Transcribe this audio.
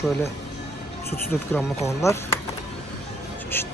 Böyle 134 gramlık olanlar. Çeşitli.